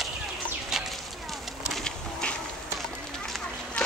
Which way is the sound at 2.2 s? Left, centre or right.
Centre.